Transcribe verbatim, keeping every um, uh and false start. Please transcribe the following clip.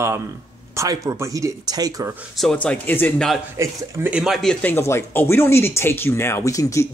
Um, Piper, but he didn't take her. So it's like, is it not, it's, it might be a thing of like, oh, we don't need to take you now. We can get